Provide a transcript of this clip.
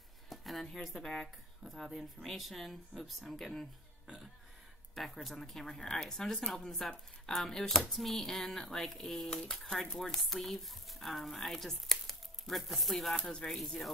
And then here's the back with all the information. Oops, I'm getting backwards on the camera here. All right, so I'm just gonna open this up. It was shipped to me in like a cardboard sleeve. I just ripped the sleeve off. It was very easy to open.